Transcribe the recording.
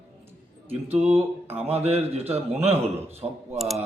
কিন্তু আমাদের যেটা মনে হলো সব।